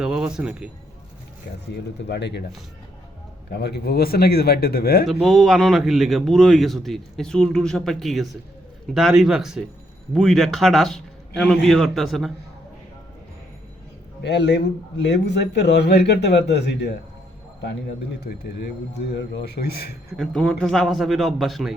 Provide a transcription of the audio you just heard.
অভাব আছে নাকি? কাশি হলে তো বাড়ে কেডা? আমার কি বউ আছে নাকি যে বাড়তে দেবে? তো বউ আনো না কিনলে গে, বুড়ো হয়ে গেছো তুই, এই চুল টুল সব পাকিয়ে গেছে, দাড়ি পাকছে, বুইরা খাড়াস, এখনো বিয়ে করতে আছে না। এ লেবু লেবু চাইপে রস বাইর করতে পারতেছি, এটা পানি না দিলি তো হইতে, লেবুর যে রস হইছে। তোমার তো চাপা চাপির অভ্যাস নাই।